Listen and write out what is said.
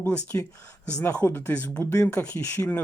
Області знаходитись в будинках і щільно.